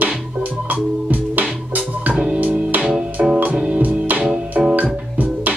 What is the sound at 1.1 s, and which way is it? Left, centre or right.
Music, right.